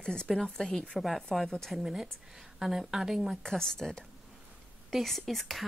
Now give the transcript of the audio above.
Because it's been off the heat for about 5 or 10 minutes, and I'm adding my custard. This is